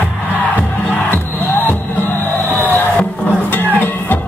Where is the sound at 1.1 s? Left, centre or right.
Left.